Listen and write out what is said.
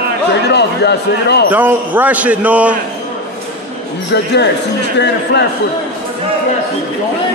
Shake it off, you guys. Shake it off. Don't rush it, Noah. Use that jab. See you standing flat-footed. You flat-footed. Don't.